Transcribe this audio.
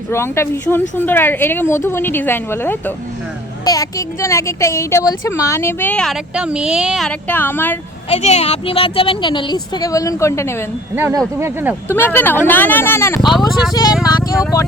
রংটা ভীষণ সুন্দর, আর এটাকে মধুবনী ডিজাইন বলে, তাই তো? এক একজন এক একটা, এইটা বলছে মা নেবে, আর একটা মেয়ে, আর একটা আমার। এই যে আপনি বাদ যাবেন কেন? লিস্ট থেকে বলুন কোনটা নেবেন। নাও নাও, তুমি একটা নাও। তুমি একটা নাও। না না না না না। অবশেষে মাকেও।